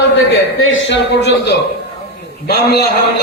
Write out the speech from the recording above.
থেকে 23 সাল পর্যন্ত মামলা হামলা।